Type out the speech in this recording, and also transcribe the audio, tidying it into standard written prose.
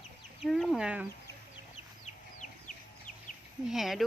งามงาม มีแหด